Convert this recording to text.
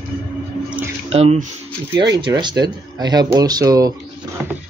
If you are interested, I have also